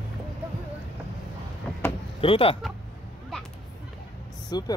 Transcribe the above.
Круто было. Круто? Да. Супер.